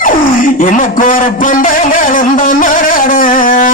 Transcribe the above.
எனக்கு ஒரு பண்டங்களும் மாறாட.